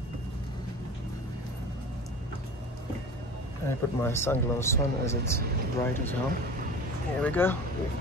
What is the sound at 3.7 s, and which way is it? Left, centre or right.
Speech, centre.